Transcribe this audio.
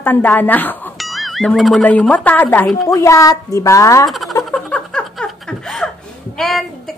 Tanda na ako. Namumula yung mata dahil puyat, di ba? And